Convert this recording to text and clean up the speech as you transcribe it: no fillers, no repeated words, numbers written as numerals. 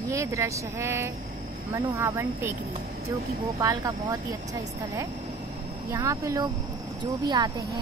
ये दृश्य है मनुहावन टेकरी, जो कि भोपाल का बहुत ही अच्छा स्थल है। यहाँ पे लोग जो भी आते हैं।